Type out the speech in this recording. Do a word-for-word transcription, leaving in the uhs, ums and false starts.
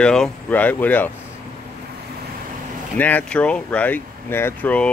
Right, what else? Natural, right? Natural.